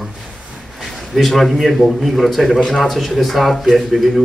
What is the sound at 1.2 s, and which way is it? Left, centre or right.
Speech, centre.